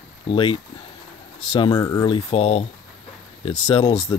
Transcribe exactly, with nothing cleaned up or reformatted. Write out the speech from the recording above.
Late summer, early fall. It settles the